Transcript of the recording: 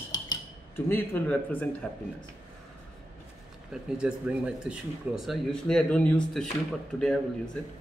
To me, it will represent happiness. Let me just bring my tissue closer. Usually I don't use tissue, but today I will use it.